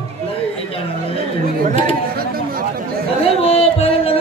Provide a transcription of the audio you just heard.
लय. अरे वो पहिले.